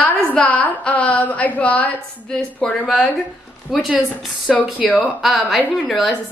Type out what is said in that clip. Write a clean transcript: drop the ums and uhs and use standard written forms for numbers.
That is that. I got this porter mug, which is so cute. I didn't even realize this